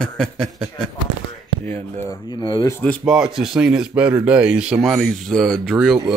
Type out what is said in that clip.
And you know, this box has seen its better days. Somebody's drilled,